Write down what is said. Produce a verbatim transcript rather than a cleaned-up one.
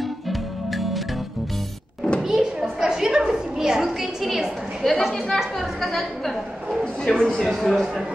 Миша, расскажи нам о себе. Жутко интересно. Я даже не знаю, что рассказать-то. Чем интересуешься?